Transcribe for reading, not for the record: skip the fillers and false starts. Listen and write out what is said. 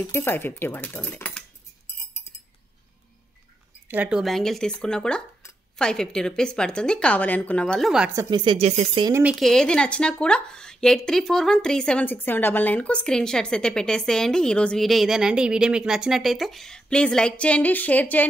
50, 550 పడుతుంది. ఇలా 2 బ్యాంగిల్స్ తీసుకున్నా కూడా 550 రూపీస్ పడుతుంది. కావాలి అనుకున్న వాళ్ళు వాట్సాప్ మెసేజ్ చేసేసేయండి. మీకు ఏది నచ్చినా కూడా 8341376799కు స్క్రీన్ షాట్స్ అయితే పెట్టేసేయండి. ఈరోజు వీడియో ఇదేనండి. ఈ వీడియో మీకు నచ్చినట్టయితే ప్లీజ్ లైక్ చేయండి, షేర్ చేయండి.